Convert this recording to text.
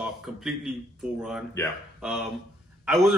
Completely full run. Yeah. I wasn't.